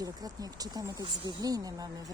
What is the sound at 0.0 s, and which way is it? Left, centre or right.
Speech, centre.